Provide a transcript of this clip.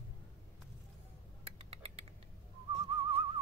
(no speech)